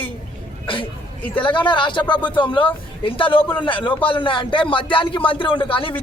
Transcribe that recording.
ఈ తెలంగాణ రాష్ట్ర ప్రభుత్వంలో ఎంత లోపాలు ఉన్నాయంటే మద్యానికి మంత్రి ఉండు కానీ.